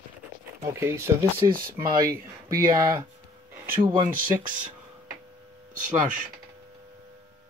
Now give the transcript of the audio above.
Okay, so this is my BR216 slash.